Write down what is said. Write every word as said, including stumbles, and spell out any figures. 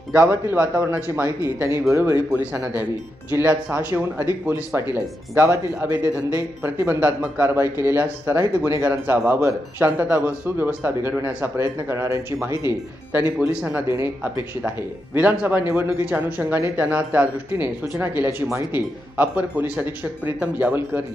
गावातील वातावरणाची माहिती त्यांनी वेळोवेळी पोलिसांना द्यावी. जिल्ह्यात सहाशेहून अधिक पोलीस पाटील आहेत. गावातील अवैध धंदे, प्रतिबंधात्मक कारवाई केलेल्या सराईत गुन्हेगारांचा वावर, शांतता व सुव्यवस्था बिघडवण्याचा प्रयत्न करणाऱ्यांची माहिती त्यांनी पोलिसांना देणे अपेक्षित आहे. विधानसभा निवडणुकीच्या अनुषंगाने त्यांना त्या दृष्टीने सूचना केल्याची माहिती अप्पर पोलीस अधीक्षक प्रीतम यावलकर.